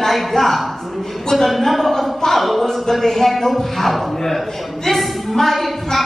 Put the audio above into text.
Gods with a number of followers, but they had no power. This mighty prophet.